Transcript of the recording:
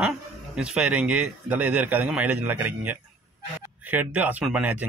மிஸ்ஃபயரிங்கு இதெல்லாம் எதுவும் இருக்காதுங்க. மைலேஜ் நல்லா கிடைக்குங்க. Head assemble பண்ணியாச்சுங்க.